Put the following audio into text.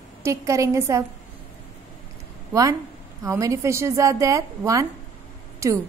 टिक करेंगे सब। 1. How many fishes are there? 1, 2.